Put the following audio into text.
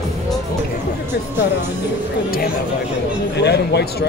Questa ragno. Damn that Viper. Red and white stripe.